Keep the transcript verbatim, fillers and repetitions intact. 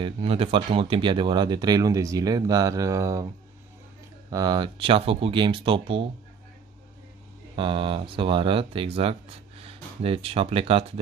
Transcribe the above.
Nu de foarte mult timp, e adevărat, de trei luni de zile, dar uh, uh, ce a făcut GameStop-ul, uh, să vă arăt exact. Deci a plecat de